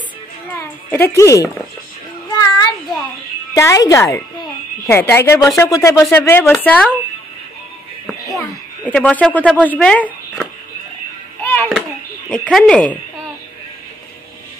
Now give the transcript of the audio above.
এটা কি? টাইগার। হ্যাঁ, টাইগার বসাও, কোথায় বসাবে? বসাও, এটা বসাও, কোথায় বসবে? এখানে।